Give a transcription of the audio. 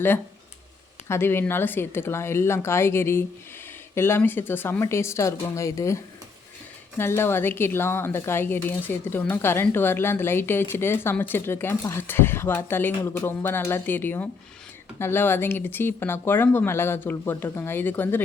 அது வேணுனாலும் சேர்த்துக்கலாம். எல்லாம் காய்கறி எல்லாமே சேர்த்து செம்ம டேஸ்ட்டாக இருக்குங்க இது. நல்லா வதக்கிடலாம் அந்த காய்கறியும் சேர்த்துட்டு. இன்னும் கரண்ட் வரல, அந்த லைட்டை வச்சுட்டு சமைச்சிட்ருக்கேன். பார்த்தாலே உங்களுக்கு ரொம்ப நல்லா தெரியும். நல்லா வதங்கிடுச்சு. இப்போ நான் குழம்பு மிளகாத்தூள் போட்டிருக்கேங்க. இதுக்கு வந்து.